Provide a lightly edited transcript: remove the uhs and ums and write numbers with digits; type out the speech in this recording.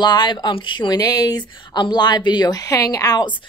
Live Q&As, live video hangouts.